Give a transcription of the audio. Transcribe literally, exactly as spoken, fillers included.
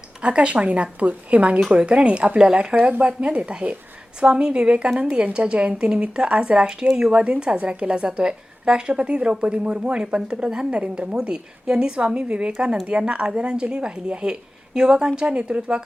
आकाशवाणी नागपूर, हेमांगी कुलकर्णी आपल्याला ठळक बातम्या देत आहे. स्वामी विवेकानंद यांच्या जयंतीनिमित्त आज राष्ट्रीय युवा दिन साजरा केला जातोय. राष्ट्रपती द्रौपदी मुर्मू आणि पंतप्रधान नरेंद्र मोदी यांनी स्वामी विवेकानंद यांना आदरांजली वाहिली आहे. युवकांच्या नेतृत्वा.